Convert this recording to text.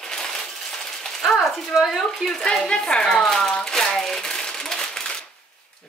Ah, het ziet er wel heel cute uit. Lekker. Ah, kijk.